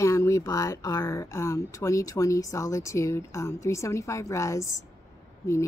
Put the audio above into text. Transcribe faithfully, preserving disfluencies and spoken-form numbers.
And we bought our um, twenty twenty Solitude um, three seventy-five Res. We